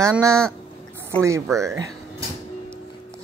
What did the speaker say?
Banana flavor.